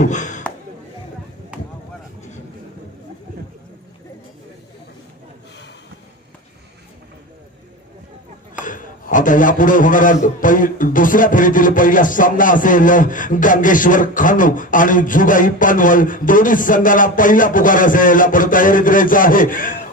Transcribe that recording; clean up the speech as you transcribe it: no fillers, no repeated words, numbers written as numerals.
आता यापुढे होणारा दुसऱ्या फेरीतील पहिला सामना असेल गांगेश्वर खानू आणि जुगाई पानवल. दोन्ही संघाला पहिला पुकार असेल. आपण तयारीत राहायचं आहे.